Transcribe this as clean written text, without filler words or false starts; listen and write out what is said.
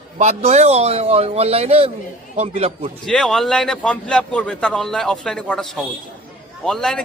বাধ্য হয়ে অনলাইনে form fill up করছে। যে অনলাইনে form fill up করবে তার অনলাইন অফলাইনে করাটা সহজ। অনলাইনে।